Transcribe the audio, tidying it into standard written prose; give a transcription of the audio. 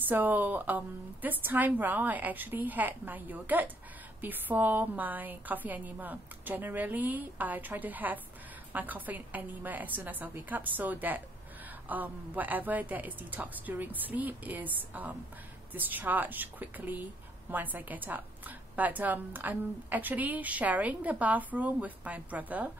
So this time round, I actually had my yogurt before my coffee enema. Generally, I try to have my coffee enema as soon as I wake up so that whatever that is detoxed during sleep is discharged quickly once I get up. But I'm actually sharing the bathroom with my brother.